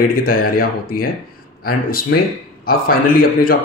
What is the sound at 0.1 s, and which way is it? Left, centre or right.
Speech, left.